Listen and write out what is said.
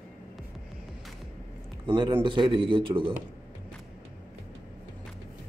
അങ്ങനെ രണ്ട് സൈഡിലേക്ക് വെച്ച് കൊടുക്കുക.